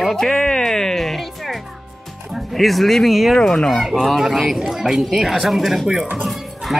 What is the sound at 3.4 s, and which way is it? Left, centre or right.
Speech, centre.